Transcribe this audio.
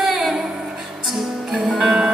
To get.